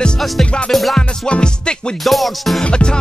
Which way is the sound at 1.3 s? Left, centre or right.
Left.